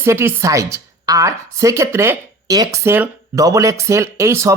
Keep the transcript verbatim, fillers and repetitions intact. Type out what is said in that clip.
সেটির সাইজ। আর সেক্ষেত্রে XL, double XL এই সব।